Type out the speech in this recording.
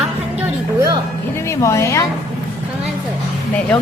한결이고요. 이름이 뭐예요? 강한솔. 네, 여기.